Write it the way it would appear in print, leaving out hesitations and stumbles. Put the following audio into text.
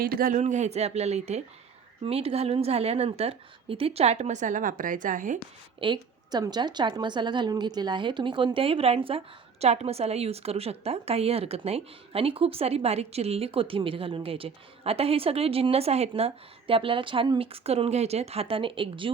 मीठ घालून घ्यायचं आहे आपल्याला इथे. मीठ घालून झाल्यानंतर इथे चाट मसाला वापरायचा आहे. 1 चमचा चाट मसाला घालून घेतलेला आहे. तुम्ही कोणत्याही ब्रँडचा चाट मसाला यूज करू शकता, काही हरकत नाही. आणि खूप सारी बारीक चिरलेली कोथिंबीर घालून घ्यायची. आता हे सगळे जिन्नस आहेत ना, ते आपल्याला छान मिक्स करून घ्यायचे आहेत हाताने एकजीव.